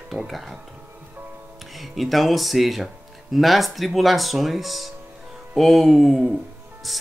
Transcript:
Togado. Então, ou seja, nas tribulações ou